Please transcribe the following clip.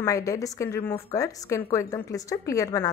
हमारी dead skin remove कर skin को एकदम क्लिस्टर क्लियर बनाता।